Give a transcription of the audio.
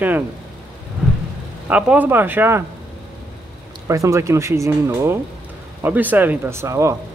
Após baixar, apertamos aqui no xizinho de novo. Observem, pessoal, ó.